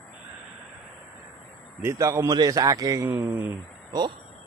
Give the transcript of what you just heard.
Dito ako muli sa aking, oh,